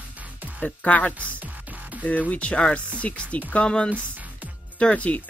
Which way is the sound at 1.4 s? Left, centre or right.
Right.